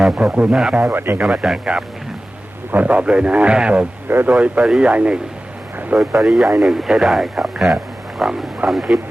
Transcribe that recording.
ขอบคุณมากครับ สวัสดีครับอาจารย์ครับ ขอตอบเลยนะฮะ ครับผม โดยปริยายหนึ่ง โดยปริยายหนึ่งใช้ได้ครับ ครับ ความคิด